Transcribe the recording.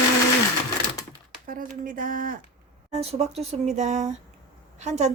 갈아줍니다. 한 수박 주스입니다. 한 잔.